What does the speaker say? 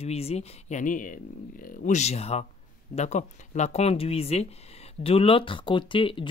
يعني وجهها، d'accord، la conduisait de l'autre côté.